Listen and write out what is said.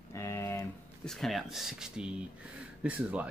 And this came out in 60. This is like